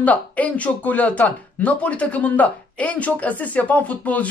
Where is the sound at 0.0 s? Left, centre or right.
Left.